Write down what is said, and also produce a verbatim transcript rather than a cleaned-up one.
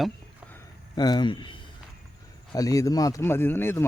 അല്ലെങ്കിൽ ഇത് മാത്രം മതി എന്നുണ്ടെങ്കിൽ ഇത്.